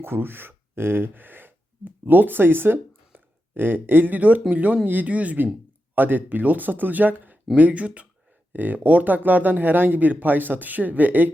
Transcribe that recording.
Kuruş. Lot sayısı 54 milyon 700 bin adet bir lot satılacak. Mevcut ortaklardan herhangi bir pay satışı ve ek